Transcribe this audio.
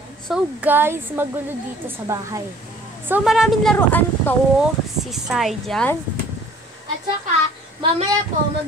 So guys, magulo dito sa bahay. So maraming laruan to si Sai dyan. At saka, mamaya po,